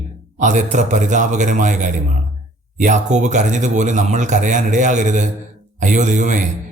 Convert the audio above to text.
അതെത്ര പരിതാപകരമായ കാര്യമാണ്. യാക്കോബ് കരഞ്ഞതുപോലെ നമ്മൾ കരയാനിടയാകരുത്. അയ്യോ ദൈവമേ,